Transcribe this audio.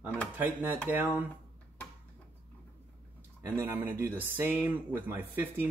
I'm going to tighten that down. And then I'm going to do the same with my 15